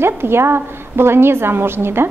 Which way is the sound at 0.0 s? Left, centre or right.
Right.